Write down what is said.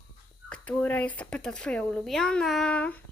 Która jest tapeta twoja ulubiona?